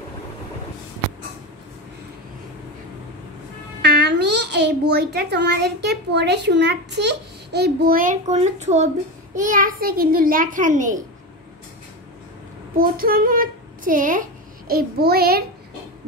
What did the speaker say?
আমি এই বইটা তোমাদেরকে পড়ে শোনাচ্ছি। এই বইয়ের কোনো ছবি আছে কিন্তু লেখা নেই। প্রথম হচ্ছে এই বইয়ের।